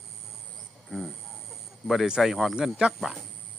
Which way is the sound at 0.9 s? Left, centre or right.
Centre.